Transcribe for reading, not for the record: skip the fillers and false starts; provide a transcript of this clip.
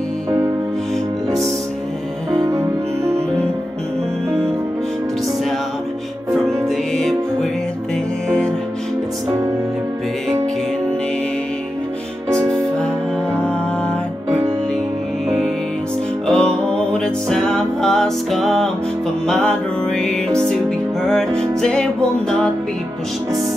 Listen to the sound from deep within. It's only beginning to find release. Oh, the time has come for my dreams to be heard. They will not be pushed aside.